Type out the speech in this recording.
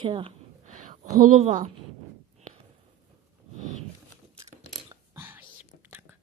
Голова. Ай, так.